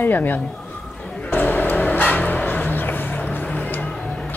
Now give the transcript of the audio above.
하려면.